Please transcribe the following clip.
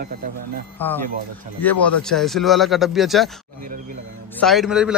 Cut up है ना, हाँ ये बहुत अच्छा लगता है। ये बहुत अच्छा है, सिल्वर वाला कटअप भी अच्छा है, मिरर भी लगाया, साइड मिरर भी।